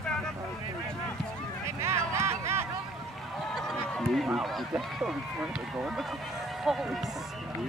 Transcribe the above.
Hey, Matt, Matt, Matt. Did that go in front of the goal? Holy.